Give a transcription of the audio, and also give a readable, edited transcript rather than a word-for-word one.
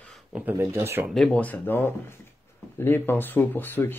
On peut mettre bien sûr les brosses à dents, les pinceaux pour ceux qui